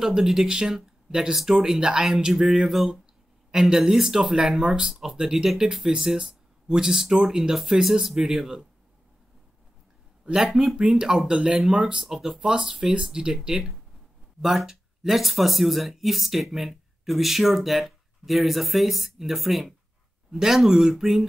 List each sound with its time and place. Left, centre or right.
0.0 s speech: centre
10.3 s speech: centre